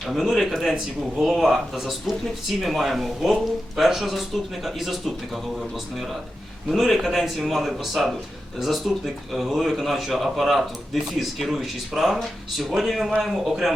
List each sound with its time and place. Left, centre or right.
0.0 s speech: centre